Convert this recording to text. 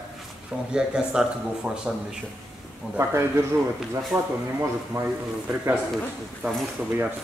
From here I can start to go for submission on that. Пока я держу этот захват, он не может препятствовать тому, чтобы я.